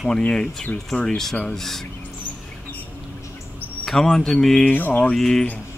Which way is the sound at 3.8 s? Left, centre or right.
Centre.